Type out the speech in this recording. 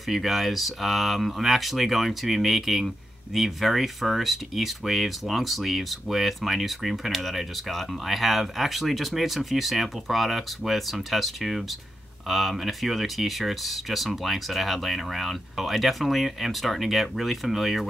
For you guys, I'm actually going to be making the very first Eastwaves long sleeves with my new screen printer that I just got. I have actually just made some few sample products with some test tubes and a few other t-shirts, just some blanks that I had laying around. So I definitely am starting to get really familiar.